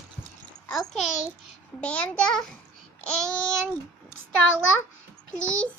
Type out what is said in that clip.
Okay, Banda and Starla, please.